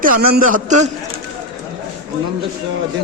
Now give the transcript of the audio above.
11:10. 11ಕ್ಕೆ.